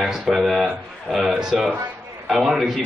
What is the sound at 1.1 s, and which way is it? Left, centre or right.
Speech, centre.